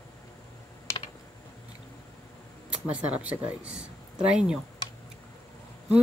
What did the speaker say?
Masarap siya, guys. Try nyo.